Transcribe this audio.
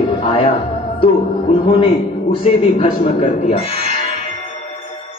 आया तो उन्होंने उसे भी भस्म कर दिया।